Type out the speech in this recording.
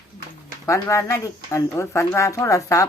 ฝันว่านาฬิกา โอ้ย ฝันว่าโทรศัพท์